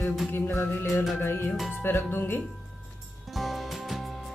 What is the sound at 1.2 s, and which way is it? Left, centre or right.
Music, left.